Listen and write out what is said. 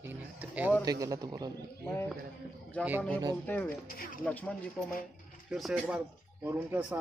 और मैं ज़्यादा नहीं बोलते हुए लक्ष्मण जी को मैं फिर से एक बार और उनके साथ।